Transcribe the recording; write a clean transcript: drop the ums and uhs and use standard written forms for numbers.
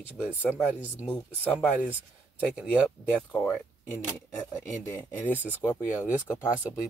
But somebody's moved, somebody's taking, yep, death card ending. And this is Scorpio. This could possibly